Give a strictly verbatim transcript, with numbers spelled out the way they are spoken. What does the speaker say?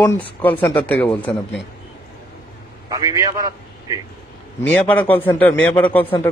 কোন call centre থেকে বলছেন আপনি? আমি Miyapara. Miyapara call centre, Miyapara call centre.